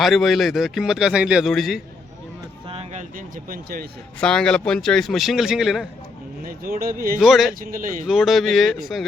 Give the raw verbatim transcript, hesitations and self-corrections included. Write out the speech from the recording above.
भारी बैल आहे इथं. किंमत काय सांगितली या जोडीची? किंमत सांगायला त्यांचे पंचेचाळीस आहे. सांगायला पंचेचाळीस. मग सिंगल सिंगल आहे ना? नाही, जोड बी. जोड आहे. सिंगल. जोड बी आहे. संग.